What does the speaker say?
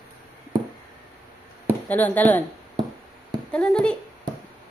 Talon, talon. Talon, dali.